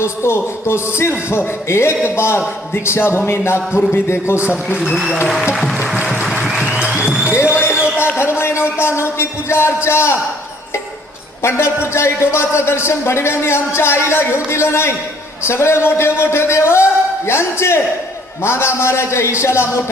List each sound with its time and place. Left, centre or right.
0.0 s a man's voice: left
4.4 s a man's voice: right
4.9 s speech: centre
6.3 s music: centre
6.7 s music: centre
7.3 s a sound: left
8.2 s a man's voice: left
11.4 s a man's voice: left